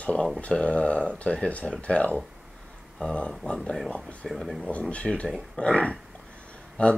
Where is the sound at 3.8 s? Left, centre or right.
Centre.